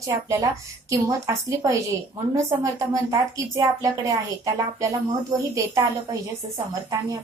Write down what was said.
आपल्याला किंमत असली पाहिजे. म्हणूनच समर्थ म्हणतात की जे आपल्याकडे आहे त्याला आपल्याला महत्वही देता आलं पाहिजे, असं समर्थांनी.